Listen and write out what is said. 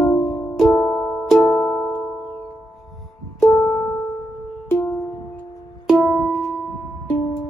(no speech)